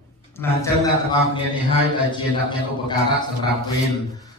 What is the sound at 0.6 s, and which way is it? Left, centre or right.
Speech, centre.